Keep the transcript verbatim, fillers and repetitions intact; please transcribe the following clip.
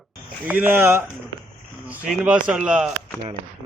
ఈయన శ్రీనివాస్ వాళ్ళ.